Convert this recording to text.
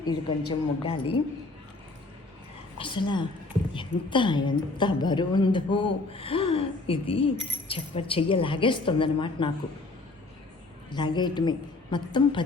ఇది కొంచెం ముగ్గాలి. అసలు ఎంత ఎంత బరువు ఉందో ఇది చెయ్య లాగేస్తుంది అనమాట నాకు. లాగేయటమే మొత్తం.